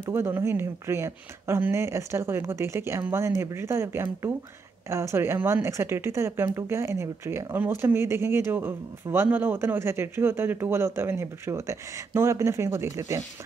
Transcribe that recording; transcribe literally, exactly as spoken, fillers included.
To है, दोनों ही inhibitory हैं। और हमने एसिटाइलकोलिन को देख लिया कि M one inhibitory था जबकि M two sorry M one excitatory था, जबकि एम टू क्या है, इनहिबिटरी है। और मोस्टली हम ये देखेंगे जो वन वाला होता है ना वो एक्साइटेटरी होता है, जो टू वाला होता है वो इनहिबिटरी होता है। नॉरएपिनेफ्रिन को देख लेते हैं।